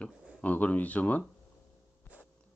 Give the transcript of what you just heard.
그럼 이 점은?